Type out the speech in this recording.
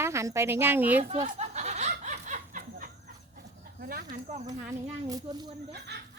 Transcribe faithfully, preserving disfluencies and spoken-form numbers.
หันไปในย่างนี้ทั่ว เวลาหันกล้องไปหาในย่างนี้ทวนๆเด้อ